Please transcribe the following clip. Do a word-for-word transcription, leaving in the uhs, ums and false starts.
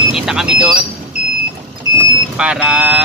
Kita kami doon para.